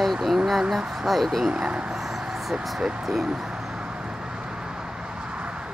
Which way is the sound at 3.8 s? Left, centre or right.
Right.